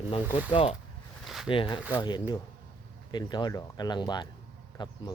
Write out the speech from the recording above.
มังคุดก็ เนี่ยฮะก็เห็นอยู่ เป็นช่อดอกกำลังบานครับมัง